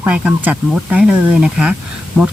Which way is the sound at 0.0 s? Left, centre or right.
Centre.